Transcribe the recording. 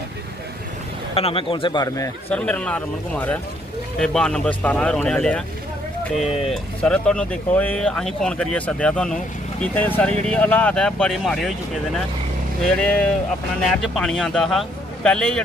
क्या नाम है, कौन से वार्ड में है? सर, मेरा नाम रमन कुमार ऐ ते वार्ड नंबर 17 दे रौह्ने आह्ले आं। ते सर, तुहानू दिक्खो, एह् असें फोन करियै सद्देआ तुहानू कि इत्थै सर जेह्ड़ी हालात ऐ बड़े माड़े होई चुके दे न। ते जेह्ड़े अपना नैह्र च पानी आंदा हा पैह्ले।